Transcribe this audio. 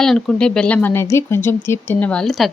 అనుకుంటే బెల్లం అనేది కొంచెం తీపి తిన్న వాళ్ళు.